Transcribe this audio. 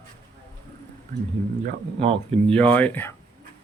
เป็นหินงอกหินย้อย